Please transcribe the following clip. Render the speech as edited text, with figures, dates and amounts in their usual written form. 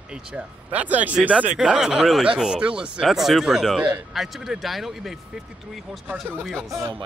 HF. That's actually sick car, See, that's really cool. That's still a sick car. That's super dope. Yeah. I took it to dyno, it made 53 horsepower to the wheels. Oh my.